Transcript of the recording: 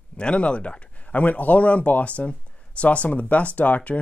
And another doctor. I went all around Boston, saw some of the best doctors.